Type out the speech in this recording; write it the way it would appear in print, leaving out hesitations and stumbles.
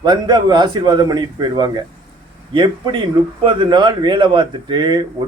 வந்து அவங்க ஆசீர்வாதம் பண்ணிட்டு போயிடுவாங்க. எப்படி 30 நாள் வேலை பார்த்துட்டு.